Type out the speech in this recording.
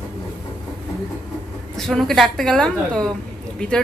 তো সোনুকে ডাকতে গেলাম, তো ভিতরে।